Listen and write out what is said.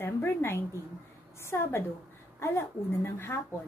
December 19, Sabado, 1:00 ng hapon.